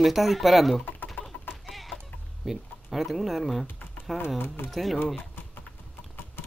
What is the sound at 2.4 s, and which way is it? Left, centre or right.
Speech, centre.